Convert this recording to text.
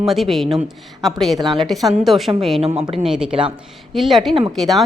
நிம்மதி வேணும் அப்படி எழுதலாம். இல்லாட்டி சந்தோஷம் வேணும் அப்படின்னு எழுதிக்கலாம். இல்லாட்டி நமக்கு ஏதாச்சும்.